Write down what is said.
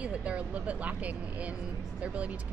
That they're a little bit lacking in their ability to